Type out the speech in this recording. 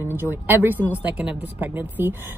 and enjoying every single second of this pregnancy.